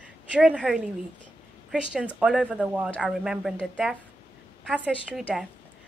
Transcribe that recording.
During Holy Week, Christians all over the world are remembering the death, passage through death,